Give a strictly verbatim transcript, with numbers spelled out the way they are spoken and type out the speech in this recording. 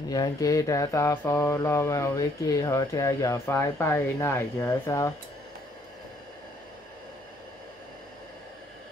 Yankee Delta four Romeo Whiskey Hotel, your five by nine Q S L.